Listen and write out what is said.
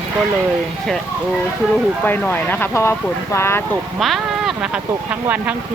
ก็เลยแฉะโอชุลหุกไปหน่อยนะคะ เพราะว่าฝนฟ้าตกมากนะคะ ตกทั้งวันทั้งคืน